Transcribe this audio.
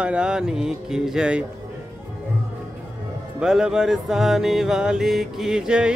रानी की जय, बल बरसाने वाली की जय।